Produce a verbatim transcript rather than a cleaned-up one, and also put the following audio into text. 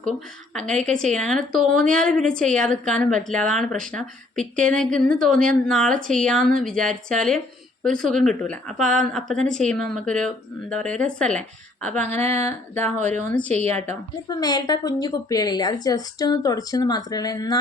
അങ്ങനെയൊക്കെ ചെയ്യണം. അങ്ങനെ തോന്നിയാൽ പിന്നെ ചെയ്യാതിരിക്കാനും പറ്റില്ല, അതാണ് പ്രശ്നം. പിറ്റേന്നേക്ക് ഇന്ന് തോന്നിയാൽ നാളെ ചെയ്യാമെന്ന് വിചാരിച്ചാൽ ഒരു സുഖം കിട്ടില്ല. അപ്പോൾ ആ അപ്പം തന്നെ ചെയ്യുമ്പോൾ നമുക്കൊരു എന്താ പറയുക, രസമല്ലേ. അപ്പോൾ അങ്ങനെ ഇതാ ഓരോന്ന് ചെയ്യാം കേട്ടോ. ഇപ്പം മേലത്തെ കുഞ്ഞു കുപ്പികളില്ലേ, അത് ജസ്റ്റ് ഒന്ന് തുടച്ചെന്ന് മാത്രമല്ല, എന്നാൽ.